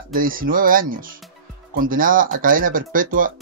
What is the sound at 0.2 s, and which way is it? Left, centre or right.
Speech, right.